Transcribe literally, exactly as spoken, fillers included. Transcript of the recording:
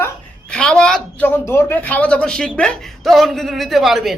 খাওয়া যখন ধরবে, খাওয়া যখন শিখবে, তখন কিন্তু নিতে পারবেন।